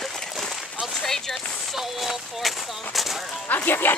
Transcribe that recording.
I'll trade your soul for some. I'll give you.